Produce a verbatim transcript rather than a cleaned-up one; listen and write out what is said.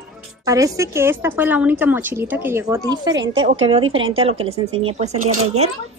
Parece que esta fue la única mochilita que llegó diferente o que veo diferente a lo que les enseñé pues el día de ayer.